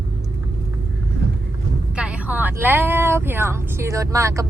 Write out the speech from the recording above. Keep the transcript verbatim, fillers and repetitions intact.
ไก่หอดแล้วพี่น้องขี่รถมากับ